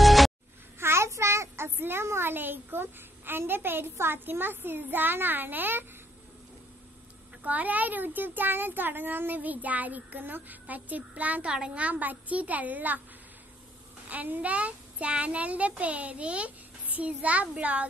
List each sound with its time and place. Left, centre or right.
0.0 s music: centre
0.7 s child singing: right
1.8 s a child's voice: right
7.4 s a child's voice: right
11.4 s a woman's voice: centre
11.7 s a child's voice: right
14.0 s a child's voice: right